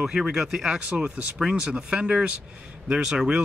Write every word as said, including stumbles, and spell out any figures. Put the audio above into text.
So here we got the axle with the springs and the fenders. There's our wheels.